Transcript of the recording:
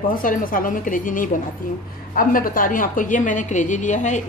बहुत सारे मसालों में कलेजी नहीं बनाती हूँ। अब मैं बता रही हूँ आपको, ये मैंने कलेजी लिया है।